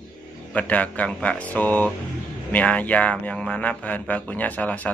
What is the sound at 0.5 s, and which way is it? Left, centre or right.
Speech, left.